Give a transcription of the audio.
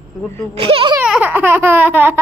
Guddu.